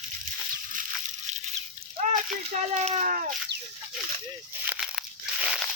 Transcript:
এই বিশালে।